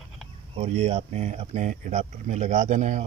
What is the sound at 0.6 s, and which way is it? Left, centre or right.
Speech, right.